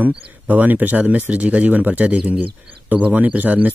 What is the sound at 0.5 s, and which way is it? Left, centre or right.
Speech, right.